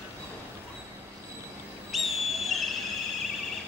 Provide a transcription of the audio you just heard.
(no speech)